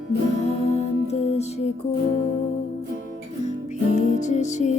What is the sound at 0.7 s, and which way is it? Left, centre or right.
Music, left.